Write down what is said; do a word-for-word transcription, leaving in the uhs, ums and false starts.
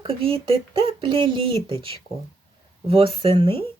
Квіти теплі літечко, восени.